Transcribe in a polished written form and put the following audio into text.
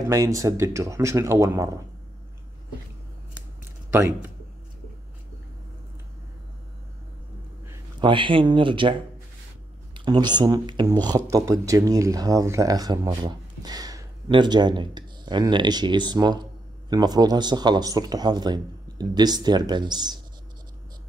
ما ينسد الجرح، مش من أول مرة. طيب، رايحين نرجع نرسم المخطط الجميل هذا لآخر مرة. نرجع نعيد، عندنا إشي اسمه، المفروض هسه خلص صرتوا حافظين، disturbance.